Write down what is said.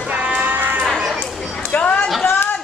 เกินเกิน